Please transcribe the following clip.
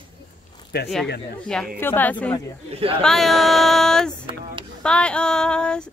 Yeah, see you again. Yeah. Feel better soon. Bye, Oz. Bye, Oz.